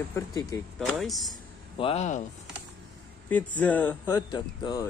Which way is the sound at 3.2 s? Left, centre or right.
Centre.